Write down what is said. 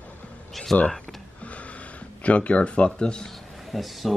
She's fucked. Junkyard fucked us. That's so.